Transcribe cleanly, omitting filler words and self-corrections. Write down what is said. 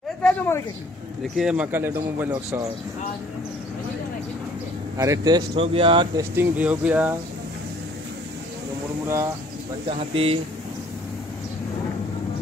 देखिए मक्का Ledo mobile workshop. अरे test हो गया, टेस्टिंग भी हो गया। मुरमुरा बच्चा हाथी।